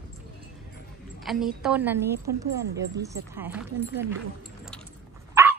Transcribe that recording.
อันนี้ต้นอันนี้เพื่อนๆ เดี๋ยวบีจะถ่ายให้เพื่อนๆดู